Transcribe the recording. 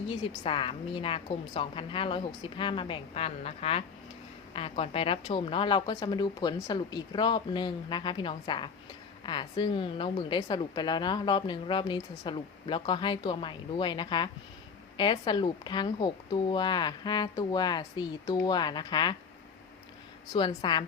23 มีนาคม 2565 มาแบ่งปันนะคะ ก่อนไปรับชมเนาะเราก็จะมาดูผลสรุปอีกรอบหนึ่งนะคะ พี่น้องจ๋า ซึ่งน้องบึงได้สรุปไปแล้วเนาะรอบหนึ่งรอบนี้จะสรุปแล้วก็ให้ตัวใหม่ด้วยนะคะ แอดสรุปทั้ง 6 ตัว 5 ตัว 4 ตัวนะคะ ส่วน 3